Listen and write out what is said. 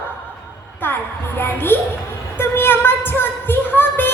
কাঠবিড়ালি, তুমি আমার সত্যি হবে।